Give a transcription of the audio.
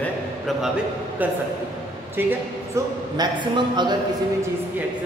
है प्रभावित कर सकती है, ठीक है। सो मैक्सिमम अगर किसी भी चीज़ की एक्सेस